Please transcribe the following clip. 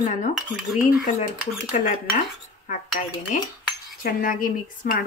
ನಾನು green colour food ಕಲರ್ನ ಹಾಕ್ತಾ ಇದ್ದೀನಿ. ಚೆನ್ನಾಗಿ ಮಿಕ್ಸ್.